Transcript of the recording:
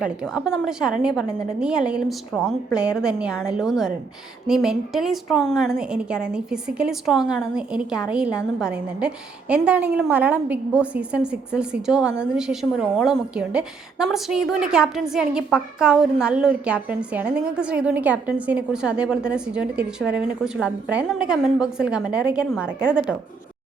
കളിക്കും. അപ്പോൾ നമ്മുടെ ശരണ്യ പറയുന്നുണ്ട്, നീ അല്ലെങ്കിലും സ്ട്രോങ് പ്ലെയർ തന്നെയാണല്ലോ എന്ന് പറയുന്നുണ്ട്. നീ മെന്റലി സ്ട്രോങ് ആണെന്ന് എനിക്കറിയാം, നീ ഫിസിക്കലി സ്ട്രോങ് ആണെന്ന് എനിക്കറിയില്ല എന്നും പറയുന്നുണ്ട്. എന്താണെങ്കിലും Malayalam big boss season 6-ൽ Sijo വന്നതിന് ശേഷം ഒരു ഓളമൊക്കെയുണ്ട്. നമ്മുടെ ശ്രീതുവിന്റെ ക്യാപ്റ്റൻസി ആണെങ്കിൽ പക്കാ ഒരു നല്ലൊരു ക്യാപ്റ്റൻസിയാണ്. നിങ്ങൾക്ക് ശ്രീതുവിന്റെ ക്യാപ്റ്റൻസിനെ കുറിച്ച് അതേപോലെ തന്നെ സിജോന്റെ തിരിച്ചുവരവിനെ കുറിച്ചുള്ള അഭിപ്രായം നമ്മുടെ കമൻറ്റ് ബോക്സിൽ കമൻറ്റ് അറിയിക്കാൻ മറക്കരുത് കേട്ടോ.